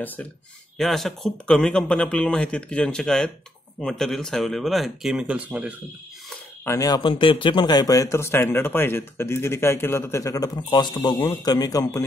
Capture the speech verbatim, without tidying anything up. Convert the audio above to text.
असेल. या अशा खूप कमी कंपन्या आपल्याला माहिती आहेत की ज्यांचे काय आहेत, मटेरियल्स अवेलेबल आहेत केमिकल्समध्ये सुद्धा. आणि आपण त्याचे पण काय पाहिजे तर स्टँडर्ड पाहिजेत. कधी कधी काय केलं तर त्याच्याकडे पण कॉस्ट बघून कमी कंपनी.